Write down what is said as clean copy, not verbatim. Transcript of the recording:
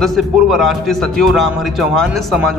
सदस्य पूर्व राष्ट्रीय सचिव रामहरि चौहान ने समाज।